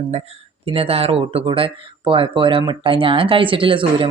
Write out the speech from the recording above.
പിന്നെ അത് ആ റോട്ടിൽ കൂടെ പോയപ്പോൾ ഓരോ മിഠായി ഞാൻ കഴിച്ചിട്ടില്ല. സൂര്യ.